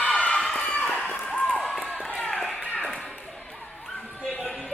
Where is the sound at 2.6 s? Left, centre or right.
Left.